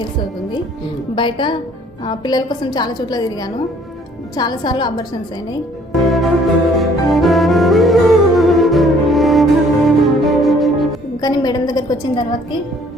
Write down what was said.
అవుతుంది. బయట పిల్లల కోసం చాలా చోట్ల తిరిగాను, చాలాసార్లు అబార్షన్స్ అయినాయి. కానీ మేడం దగ్గరికి వచ్చిన తర్వాతకి.